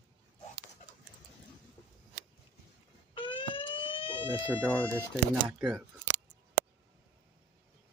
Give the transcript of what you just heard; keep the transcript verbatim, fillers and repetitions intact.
That's her daughter that stay knocked up.